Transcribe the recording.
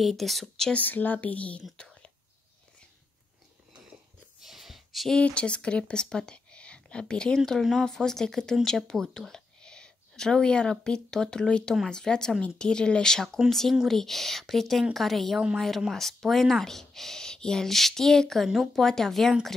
Ei de succes labirintul. Și ce scrie pe spate? Labirintul nu a fost decât începutul. Rău i-a răpit tot lui Thomas, viața, amintirile și acum singurii prieteni care i-au mai rămas, poenarii. El știe că nu poate avea încredere.